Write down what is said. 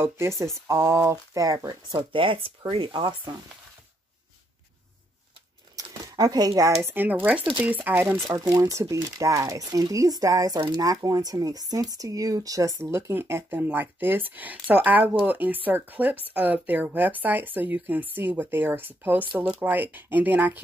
This is all fabric, so that's pretty awesome. Okay, guys, and the rest of these items are going to be dies, and these dies are not going to make sense to you just looking at them like this. So I will insert clips of their website so you can see what they are supposed to look like. And then I